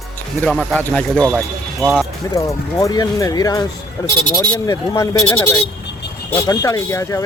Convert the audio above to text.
મિત્રો, આમાં કાચ નાખ્યો જો ભાઈ, વાહ. મિત્રો, મોરિયન ને વિરાંશ, એટલે મોરિયન ને ધ્રુમાન બે છે ને ભાઈ, હવે કંટાળી ગયા છે હવે.